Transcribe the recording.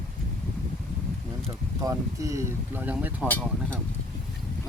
เหมือนกับตอนที่เรายังไม่ถอดออกนะครับ